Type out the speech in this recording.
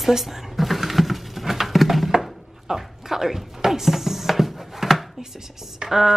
This then. Oh, cutlery. Nice. Nice, nice, nice.